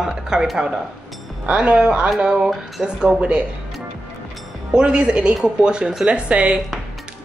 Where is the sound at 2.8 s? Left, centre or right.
Centre.